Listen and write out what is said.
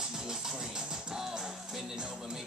You do a scream. Oh, bending over, make.